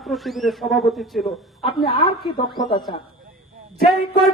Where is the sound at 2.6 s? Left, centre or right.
Centre.